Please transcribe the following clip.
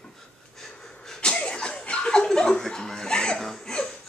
I'm hecka mad right now.